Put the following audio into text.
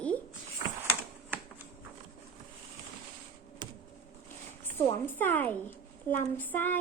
สวมใส่ ลำไส้